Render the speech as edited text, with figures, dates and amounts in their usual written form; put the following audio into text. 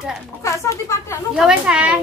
Gak usah dipadakno. Ya wes.